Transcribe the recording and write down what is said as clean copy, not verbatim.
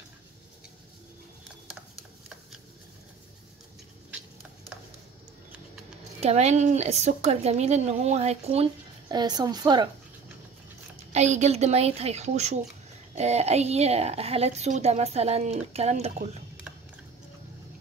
كمان السكر جميل ان هو هيكون صنفرة، اي جلد ميت هيحوشه، اي هالات سودا مثلا، الكلام ده كله.